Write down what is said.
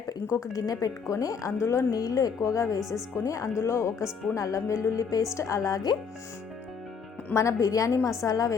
ఇంకొక గిన్నె పెట్టుకొని అందులో నీళ్ళు ఎక్కువగా వేసేసుకొని అందులో ఒక స్పూన్ అల్లం వెల్లుల్లి పేస్ట్, అలాగే మన బిర్యానీ మసాలా.